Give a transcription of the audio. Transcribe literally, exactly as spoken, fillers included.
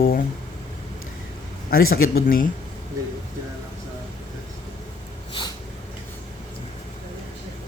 Ani sakit pud ni? Dili, sila lang sa.